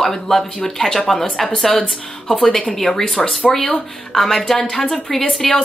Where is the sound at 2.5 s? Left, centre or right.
Left.